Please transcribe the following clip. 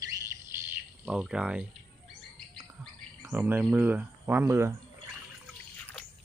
Bầu trời hôm nay mưa, quá mưa.